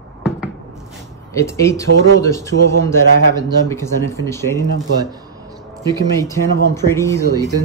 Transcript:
It's 8 total. There's 2 of them that I haven't done because I didn't finish shading them, but you can make 10 of them pretty easily.